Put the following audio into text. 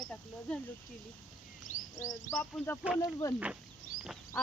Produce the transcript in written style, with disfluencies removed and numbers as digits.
टाकलं, झाडलोट केली. बापूंचा फोनच बंद.